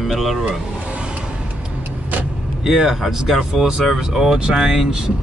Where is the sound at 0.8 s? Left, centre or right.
Right.